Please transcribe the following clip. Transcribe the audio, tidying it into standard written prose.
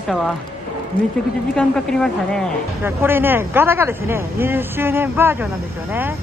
したわ。めちゃくちゃ時間かかりましたね。じゃあこれね、柄がですね、20周年バージョンなんですよね。